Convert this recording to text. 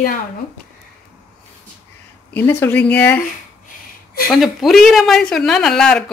தான் ஆகணும். என்ன சொல்றீங்க? கொஞ்சம் புரியுற மாதிரி சொன்னா நல்லா இருக்கும்.